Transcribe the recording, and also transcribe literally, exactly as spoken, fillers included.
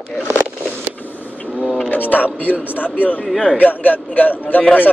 Wow. Stabil, stabil. Iya. Nggak, nggak, nggak, nggak merasa.